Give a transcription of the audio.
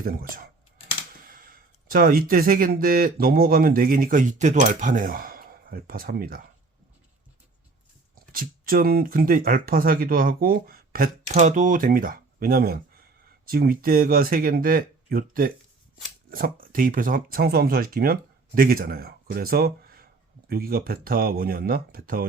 되는 거죠. 자, 이때 3개인데 넘어가면 4개니까 이때도 알파네요. 알파 4입니다. 직전, 근데 알파 4기도 하고 베타도 됩니다. 왜냐면 지금 이때가 3개인데 요때 대입해서 상수함수화 시키면 4개잖아요. 그래서 여기가 베타 1이었나? 베타 1.